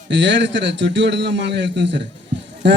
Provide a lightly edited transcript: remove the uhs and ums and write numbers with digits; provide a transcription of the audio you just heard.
ಹೇಳ್ರಿ ಸರ್, ಚುಟ್ಟಿ ಹೊಡೆದ ಮಾಡಿ ಹೇಳ್ತೀನಿ ಸರ್.